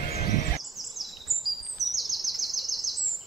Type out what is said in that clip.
(no speech)